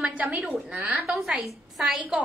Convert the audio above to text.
มันจะไม่หลุดนะ ต้องใส่ไซส์ก่อน